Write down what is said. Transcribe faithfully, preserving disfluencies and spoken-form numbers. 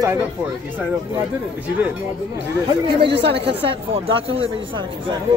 Signed up for it. You signed up for it. No, I didn't. Yes, you did. No, I did not. Yes, you did. He made you sign a consent form. Doctor Julio made you sign a consent form.